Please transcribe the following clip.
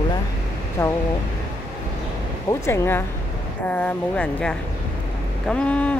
咧就好靜啊，冇人嘅。咁。